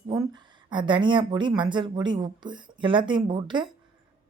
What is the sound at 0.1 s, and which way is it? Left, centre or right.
Speech, centre.